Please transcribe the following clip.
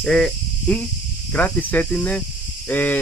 Ή κράτησέ την.